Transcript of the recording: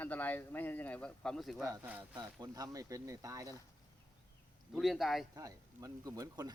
อันตรายไหมยังไงว่าความรู้สึกว่า ถ้าคนทำไม่เป็นเนี่ยตายแล้วนะ ทุเรียนตาย ใช่ มันก็เหมือนคน